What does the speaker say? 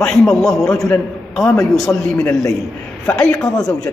رحم الله رجلا قام يصلي من الليل فأيقظ زوجته.